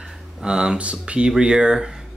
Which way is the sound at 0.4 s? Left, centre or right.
Centre.